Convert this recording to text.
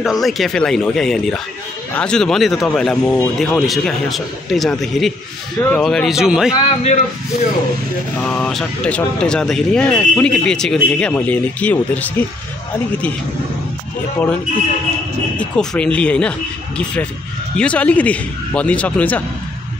डल्लै cafe line हो क्या यहाँनिर। आज त भने त तपाईँहरूलाई म देखाउने छु क्या। यहाँ सट्टै जाँदाखेरि अगाडि जाउँ है, सट्टै सट्टै जाँदाखेरि यहाँ कुनै के बेचेको देखेँ क्या मैले। यहाँनिर के हुँदो रहेछ कि अलिकति यहाँ पढाउनु इको फ्रेन्डली होइन, गिफ्ट ऱ्यापिङ। यो चाहिँ अलिकति भनिदिनु सक्नुहुन्छ?